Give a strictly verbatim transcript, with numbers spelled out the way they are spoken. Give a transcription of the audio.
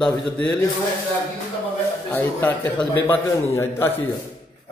Da vida dele. Aí tá, quer fazer bem bacaninha. Aí tá aqui, ó.